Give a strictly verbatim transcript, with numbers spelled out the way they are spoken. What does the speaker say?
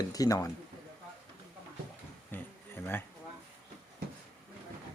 ที่นอน นี่เห็นไหม